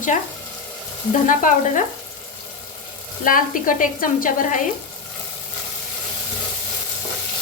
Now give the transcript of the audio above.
धना पावडर, लाल तिखट 1 चमचाभर आहे.